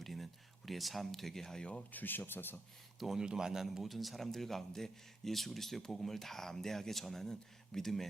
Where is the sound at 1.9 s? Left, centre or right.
Left.